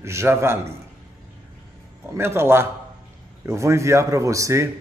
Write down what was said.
Javali. Comenta lá, eu vou enviar para você.